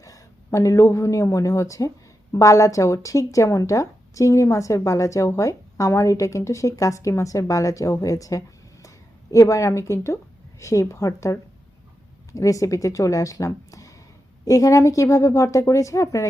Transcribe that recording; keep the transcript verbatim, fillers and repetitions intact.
মানে লোভনীয় মনে হচ্ছে। বালাচাও ঠিক যেমনটা চিংড়ি মাছের বালাচাও হয়, আমার এটা কিন্তু সেই কাসকি মাছের বালাচাও হয়েছে। এবার আমি কিন্তু সেই ভর্তার রেসিপিতে চলে আসলাম। এখানে আমি কিভাবে ভর্তা করেছি আপনারা।